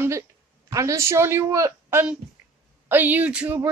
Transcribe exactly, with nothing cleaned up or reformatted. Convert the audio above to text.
I'm just showing you what an, a YouTuber.